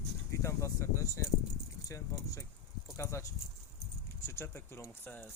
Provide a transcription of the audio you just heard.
Witam Was serdecznie. Chciałem Wam pokazać przyczepę, którą chcę.